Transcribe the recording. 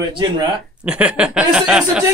Gin, right? It's a gin.